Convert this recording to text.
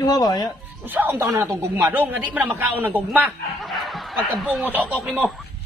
Duha ba ya? Usaon taon na natong gugma dong, nga di man na makaon ng gugma. Pagkabungo sa ukok nimo.